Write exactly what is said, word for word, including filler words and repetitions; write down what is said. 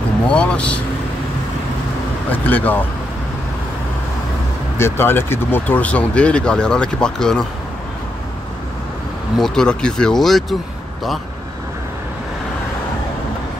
Com molas. Olha que legal. Detalhe aqui do motorzão dele, galera. Olha que bacana. Motor aqui V oito, tá?